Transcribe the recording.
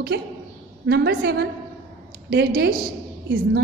Okay, number 7, dash dash is not.